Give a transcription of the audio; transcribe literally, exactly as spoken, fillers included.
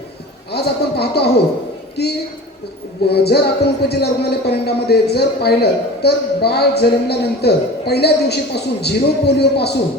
आज आपण पाहतो आहोत की जर आपण उपजिल्हा रुग्णालय परंडामध्ये जर पाहिलं तर बाळ जन्मल्यानंतर पहिल्या दिवशीपासून झिरो पोलिओपासून.